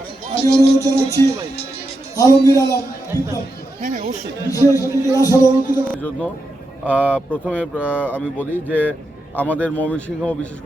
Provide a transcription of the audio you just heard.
আমি অনুরোধ জানাচ্ছি আলমগীর আলম বিপ্লব, বিশেষ অতিথির আসন অলঙ্কৃত জন্য প্রথমে আমি বলি যে আমাদের ময়মনসিংহ বিশেষ।